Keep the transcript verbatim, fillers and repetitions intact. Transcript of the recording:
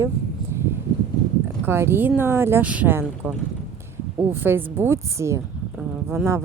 Каріна Ляшенко. У Фейсбуці вона.